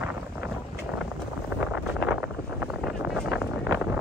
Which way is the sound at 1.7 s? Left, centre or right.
Centre.